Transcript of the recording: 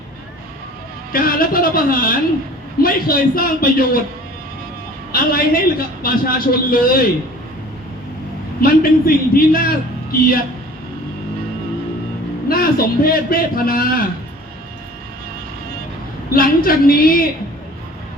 การรัฐประหารไม่เคยสร้างประโยชน์ อะไรให้กับประชาชนเลย มันเป็นสิ่งที่น่าเกลียด น่าสมเพชเวทนา หลังจากนี้